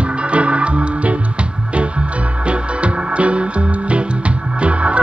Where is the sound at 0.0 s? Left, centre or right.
Right.